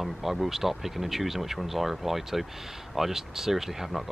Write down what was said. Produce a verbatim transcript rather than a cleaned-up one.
I will start picking and choosing which ones I reply to. I just seriously have not got